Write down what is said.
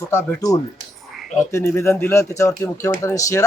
स्वतः भेटून ते निवेदन दिलं. त्याच्यावरती मुख्यमंत्र्यांनी शेरा.